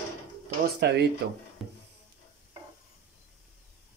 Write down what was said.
Tostadito.